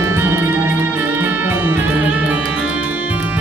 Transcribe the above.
감사합니다. 건강해.